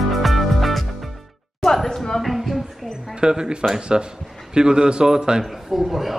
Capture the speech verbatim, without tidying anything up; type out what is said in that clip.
What this, Mum? I'm scared. Perfectly fine stuff. People do this all the time.